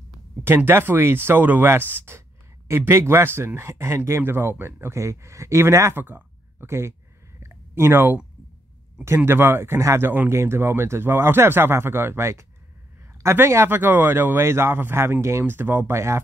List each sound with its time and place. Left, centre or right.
0.7 s speech: right
7.4 s a sound: right
9.0 s speech: right
10.0 s speech: right
10.3 s speech: right